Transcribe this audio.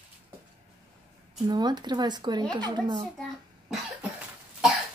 Ну, открывай скоренько журнал. Вот сюда.